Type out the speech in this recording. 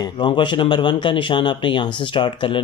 Long question number 1 का निशान आपने यहाँ से स्टार्ट कर लेना।